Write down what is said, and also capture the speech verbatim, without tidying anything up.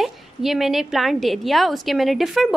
ये मैंने एक प्लांट दे दिया, उसके मैंने डिफरेंट।